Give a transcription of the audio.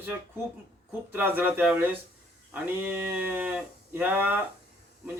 खूप खूप त्रास झाला त्यावेळेस. आणि ह्या म्हणजे.